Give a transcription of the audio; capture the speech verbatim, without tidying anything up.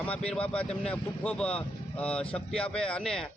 રામાપીર બાપા તેમને ખૂબ ખૂબ અ, શક્તિ આપે અને.